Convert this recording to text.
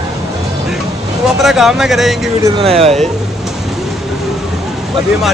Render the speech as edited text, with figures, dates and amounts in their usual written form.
वो अपना काम ना करे, इनकी वीडियो बनाए भाई। अभी हमारे।